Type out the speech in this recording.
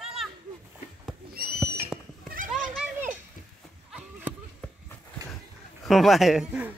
Mai.